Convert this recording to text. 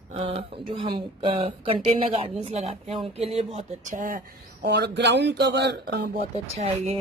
जो हम container gardens लगाते हैं उनके लिए बहुत अच्छा है। और ग्राउंड कवर बहुत अच्छा है ये।